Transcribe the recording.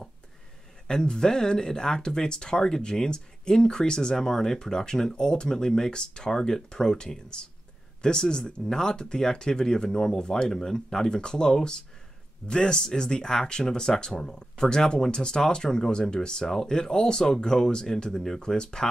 And then it activates target genes, increases mRNA production, and ultimately makes target proteins. This is not the activity of a normal vitamin, not even close. This is the action of a sex hormone. For example, when testosterone goes into a cell, it also goes into the nucleus,